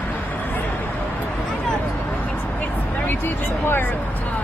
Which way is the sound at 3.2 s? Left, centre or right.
Left.